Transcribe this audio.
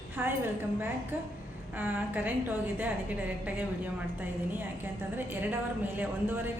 Hi, welcome back. Current ಹೋಗಿದೆ, ಅದಕ್ಕೆ ಡೈರೆಕ್ಟಾಗಿ ವಿಡಿಯೋ ಮಾಡ್ತಾ ಇದ್ದೀನಿ. ಯಾಕೆ ಅಂತಂದರೆ 2 ಅವರ್ ಮೇಲೆ, 1:30.